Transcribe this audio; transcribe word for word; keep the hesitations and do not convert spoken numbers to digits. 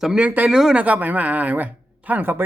สำเนียงไตลื้อนะครับเห็นไหมอ่าเห็นไหมท่านเข้าไป